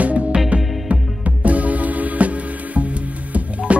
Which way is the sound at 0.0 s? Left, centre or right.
Right.